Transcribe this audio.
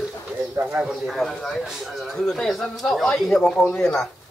ដឹងហើយគាត់និយាយថា តែសិនសោអី នេះបងប្អូនវាណា។